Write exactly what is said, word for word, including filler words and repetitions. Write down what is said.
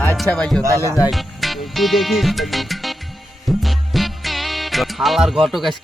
আচ্ছা ভাই, তাহলে যাই, তুই দেখিস। হালার ঘটক।